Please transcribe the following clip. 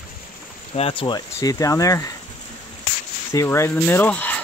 That's what. See it down there? See it right in the middle?